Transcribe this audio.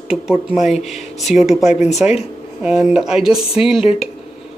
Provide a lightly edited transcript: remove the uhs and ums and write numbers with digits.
To put my CO2 pipe inside, and I just sealed it.